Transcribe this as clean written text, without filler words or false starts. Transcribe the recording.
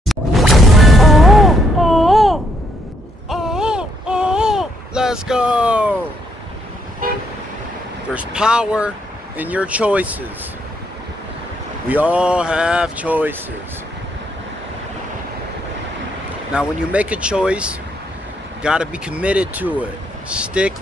Let's go. There's power in your choices. We all have choices. Now, when you make a choice, you got to be committed to it. Stick